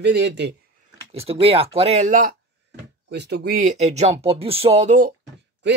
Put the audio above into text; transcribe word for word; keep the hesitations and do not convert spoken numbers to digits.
Vedete, questo qui è acquarella, questo qui è già un po' più sodo.